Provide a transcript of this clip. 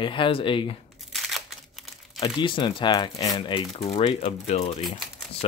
It has a decent attack and a great ability.